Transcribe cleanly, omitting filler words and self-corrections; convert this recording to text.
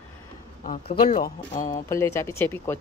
그걸로 벌레잡이 제비꽃.